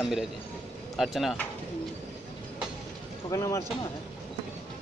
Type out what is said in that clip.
लंबी रहती है। अर्चना। ओकर नाम अर्चना है।